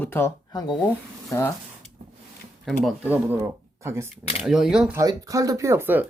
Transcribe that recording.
부터 한 거고, 자, 한번 뜯어보도록 하겠습니다. 이건 칼도 필요 없어요.